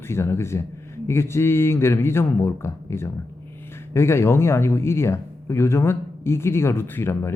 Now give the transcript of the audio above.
2잖아. 그지? 이게 찡 내리면 이 점은 뭘까? 이 점은. 여기가 0이 아니고 1이야. 그럼 요 점은 이 길이가 루트 2란 말이야.